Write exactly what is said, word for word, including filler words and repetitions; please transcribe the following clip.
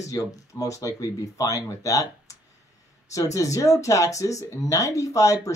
You'll most likely be fine with that. So it says zero taxes, ninety-five percent.